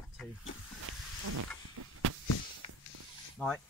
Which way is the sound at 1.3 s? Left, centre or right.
Right.